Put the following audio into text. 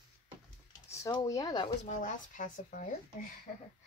So yeah, that was my last pacifier.